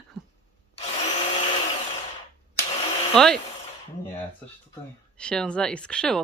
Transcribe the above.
Oj! Nie, coś tutaj się zaiskrzyło.